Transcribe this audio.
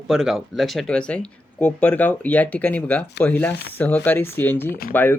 कोपरगाव, लक्षात ठेवायचं आहे, कोपरगाव या ठिकाणी बघा पहिला सहकारी CNG.